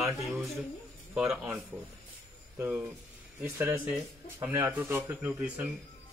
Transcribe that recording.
Plant used for own food. तो इस तरह से हमने ऑटोट्रॉफिक न्यूट्रिशन।